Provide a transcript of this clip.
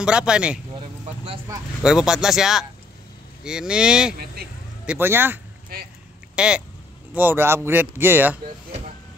Berapa ini? 2014, Pak. 2014 ya. Ini Matic. Tipenya E. E. Wow, udah upgrade G ya. G, Pak.